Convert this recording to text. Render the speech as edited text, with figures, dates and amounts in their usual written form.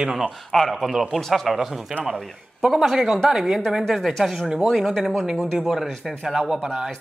O no. Ahora, cuando lo pulsas, la verdad es que funciona maravilla. Poco más hay que contar, evidentemente es de chasis unibody, no tenemos ningún tipo de resistencia al agua para